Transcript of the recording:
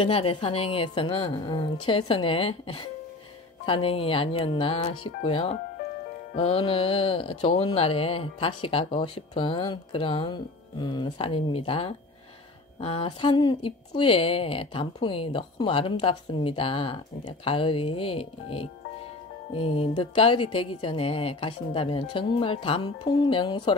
그날의 산행에서는 최선의 산행이 아니었나 싶고요. 어느 좋은 날에 다시 가고 싶은 그런 산입니다. 산 입구에 단풍이 너무 아름답습니다. 이제 가을이 늦가을이 되기 전에 가신다면 정말 단풍 명소라.